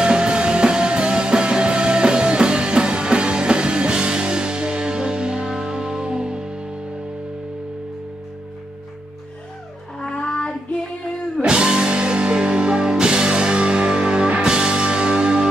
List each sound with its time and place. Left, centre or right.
0.0 s music: right
9.9 s child singing: centre
11.4 s music: right